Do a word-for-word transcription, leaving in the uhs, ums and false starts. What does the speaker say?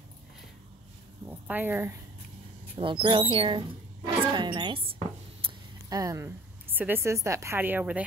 A little fire, a little grill here. It's kinda nice. Um, so this is that patio where they